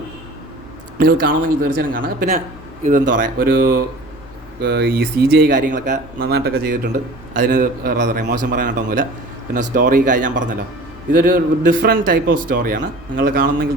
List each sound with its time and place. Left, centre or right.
0.9 s speech: right